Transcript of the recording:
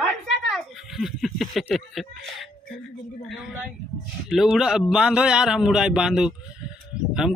लो उड़ा बांधो यार, हम उड़ाए बांधो। हम।